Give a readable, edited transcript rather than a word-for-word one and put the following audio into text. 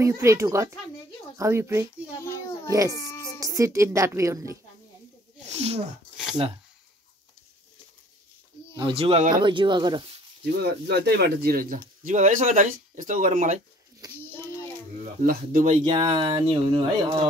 You pray to God? How you pray? Yes, sit in that way only. ल अब जिउवा गर। अब जिउवा गर। जिउवा ल, त्यहीबाट जिरो। ल जिउवा गर, यसो गर दानिस, यस्तो गर मलाई। ल दुवै ज्ञानी हुनु है।